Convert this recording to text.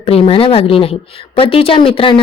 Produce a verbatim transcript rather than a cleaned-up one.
प्रेमानं वागली नाही. पतीच्या मित्रांना.